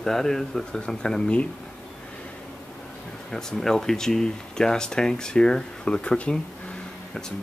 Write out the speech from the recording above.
That is, looks like some kind of meat. Got some LPG gas tanks here for the cooking. Got some